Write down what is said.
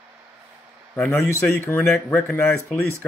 I know you say you can recognize police